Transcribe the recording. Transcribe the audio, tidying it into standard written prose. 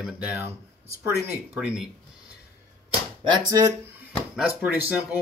It down. It's pretty neat, pretty neat. That's it. That's pretty simple.